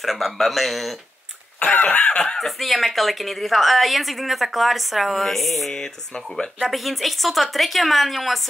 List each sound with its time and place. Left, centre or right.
0.0 s a woman's voice: centre
1.6 s cough: left
2.0 s speech: centre
2.3 s a woman's voice: centre